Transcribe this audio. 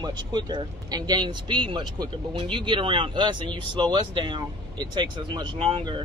much quicker and gain speed much quicker. But when you get around us and you slow us down, it takes us much longer.